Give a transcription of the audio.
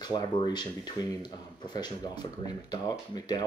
Collaboration between professional golfer Graeme McDowell.